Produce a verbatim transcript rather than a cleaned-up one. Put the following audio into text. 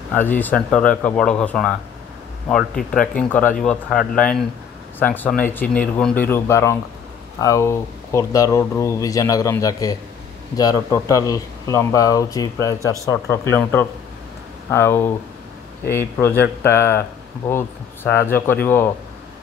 ଆଜି ସେଣ୍ଟରର ଏକ ବଡ଼ ଘୋଷଣା, ମଲ୍ଟି ଟ୍ରାକିଂ କରାଯିବ। Third line sanction ହେଇଛି ନିର୍ଗୁଣ୍ଡିରୁ ବାରଙ୍ଗ ଆଉ ଖୋର୍ଦ୍ଧା ରୋଡ଼ରୁ ବିଜୟନଗରମ ଯାକେ, ଯାହାର ଟୋଟାଲ ଲମ୍ବା ହେଉଛି ପ୍ରାୟ ଚାରିଶହ ଅଠର କିଲୋମିଟର। ଆଉ ଏଇ ପ୍ରୋଜେକ୍ଟଟା ବହୁତ ସାହାଯ୍ୟ କରିବ।